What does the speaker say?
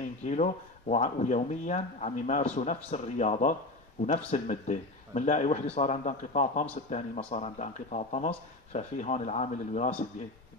كيلو، ويوميا عم يمارسوا نفس الرياضة ونفس المدة. بنلاقي وحده صار عندها انقطاع طمس، الثاني ما صار عندها انقطاع طمس. ففي هون العامل الوراثي.